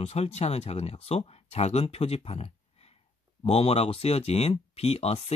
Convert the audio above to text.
설치하는 작은 약속, 작은 표지판을. 뭐뭐라고 쓰여진 be a